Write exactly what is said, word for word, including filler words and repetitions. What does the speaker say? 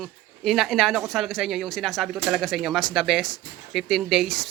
ina inaano ko talaga sa inyo, yung sinasabi ko talaga sa inyo, mas the best, fifteen days.